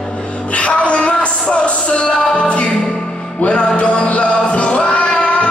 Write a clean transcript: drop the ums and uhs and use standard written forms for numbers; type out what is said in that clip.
How am I supposed to love you when I don't love who I am?